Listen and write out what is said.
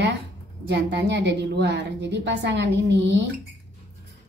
Jantannya ada di luar. Jadi pasangan ini.